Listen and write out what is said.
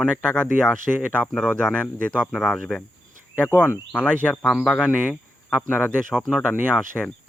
অনেক টাকা দিয়ে আসে, এটা আপনারাও জানেন, যেহেতু আপনারা আসবেন। এখন মালয়েশিয়ার পাম বাগানে আপনারা যে স্বপ্নটা নিয়ে আসেন,